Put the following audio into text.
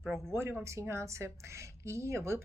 Проговорю вам всі нюанси, і ви.